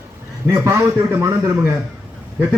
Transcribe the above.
நீங்க பாவத்தை விட்டு மனம் திரும்புங்க.